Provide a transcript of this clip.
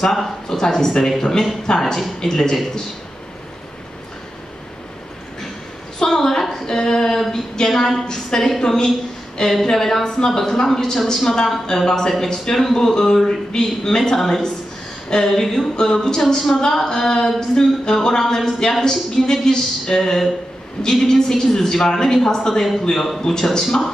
Total histerektomi tercih edilecektir. Son olarak bir genel histerektomi prevalansına bakılan bir çalışmadan bahsetmek istiyorum. Bu bir meta analiz review. Bu çalışmada bizim oranlarımız yaklaşık binde bir, 7800 civarında bir hastada yapılıyor bu çalışma.